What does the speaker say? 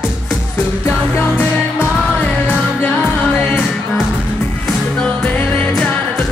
သူပြောင်းပြောင်းနေမောင်းရလာများတဲ့မှာကျွန်တော်လေးလေးကြတဲ့။